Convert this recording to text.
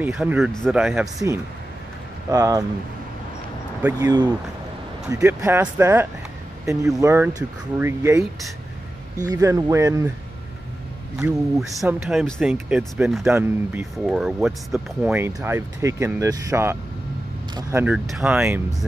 Hundreds that I have seen. But you get past that and you learn to create even when you sometimes think it's been done before. What's the point? I've taken this shot 100 times.